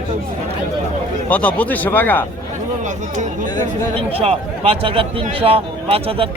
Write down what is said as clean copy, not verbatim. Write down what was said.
কত? 2500 টাকা। 300, 5300, 5000।